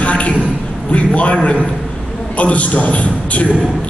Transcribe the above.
Hacking, rewiring other stuff too.